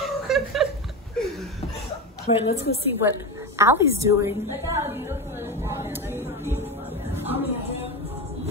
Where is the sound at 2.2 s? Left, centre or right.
Centre.